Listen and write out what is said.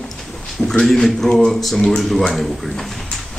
України про самоврядування в Україні.